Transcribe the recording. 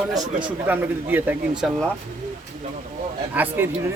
ধরনের সুযোগ সুবিধা আমরা কিন্তু দিয়ে থাকি ইনশাল্লাহ। আজকে ভিডিও।